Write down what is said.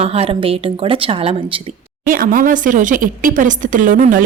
ఆహారం వేయటం కూడా చాలా మంచిది. అమావాస్య రోజు ఎట్టి పరిస్థితుల్లోనూ.